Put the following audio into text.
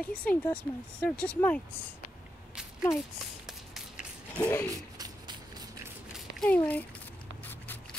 I keep saying dust mites. They're just mites. Mites. Anyway.